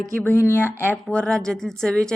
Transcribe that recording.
लाडकी बहीण या ॲपवर राज्यातील 44.